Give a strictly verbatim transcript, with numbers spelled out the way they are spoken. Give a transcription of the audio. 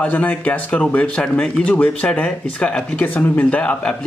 आ जाना है कैश करो वेबसाइट में। ये जो वेबसाइट है इसका एप्लीकेशन भी मिलता है, आप।